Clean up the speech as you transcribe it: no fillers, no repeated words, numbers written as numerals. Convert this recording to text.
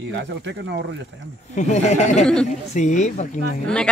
Y gracias a usted que no ahorro yo está. Sí, porque imagínate.